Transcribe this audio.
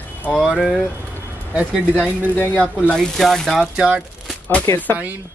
और ऐसे डिज़ाइन मिल जाएंगे आपको, light chart, dark chart, okay, सब।